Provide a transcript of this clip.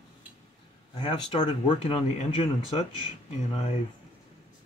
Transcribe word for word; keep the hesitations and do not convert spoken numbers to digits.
I have started working on the engine and such, and I've